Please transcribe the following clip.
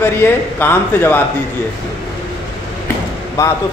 करिए, काम से जवाब दीजिए, बातों।